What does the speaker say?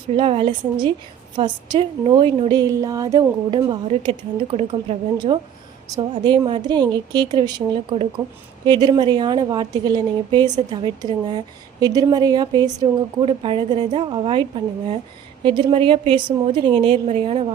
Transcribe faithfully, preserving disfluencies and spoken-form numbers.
ஃபுல்லாக வேலை செஞ்சு ஃபஸ்ட்டு நோய் நொடி இல்லாத உங்கள் உடம்பு ஆரோக்கியத்தை வந்து கொடுக்கும் பிரபஞ்சம். ஸோ அதே மாதிரி நீங்கள் கேட்குற விஷயங்களை கொடுக்கும். எதிர்மறையான வார்த்தைகளை நீங்கள் பேச தவிர்த்துருங்க. எதிர்மறையாக பேசுகிறவங்க கூட பழகுறத அவாய்ட் பண்ணுங்கள். எதிர்மறையாக பேசும்போது நீங்கள் நேர்மறையான.